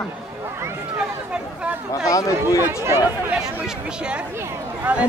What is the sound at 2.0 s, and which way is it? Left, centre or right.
Speech, left.